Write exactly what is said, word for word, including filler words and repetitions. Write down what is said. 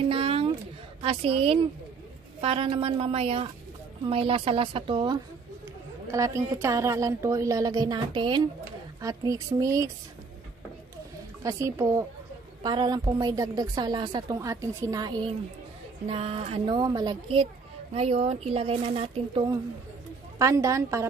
Ng asin para naman mamaya may lasa-lasa to. Kalating kutsara lang to ilalagay natin at mix mix kasi po para lang po may dagdag sa lasa tong ating sinaing na ano malagkit. Ngayon ilagay na natin tong pandan para